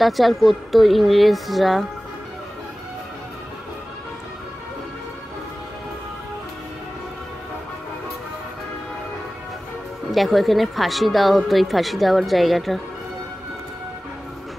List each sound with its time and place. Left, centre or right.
0.0 s speech: centre
10.1 s speech: centre